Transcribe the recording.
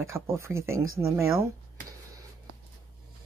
A couple of free things in the mail.